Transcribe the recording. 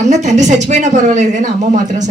అన్న తండ్రి చచ్చిపోయినా పర్వాలేదు కానీ అమ్మ మాత్రం.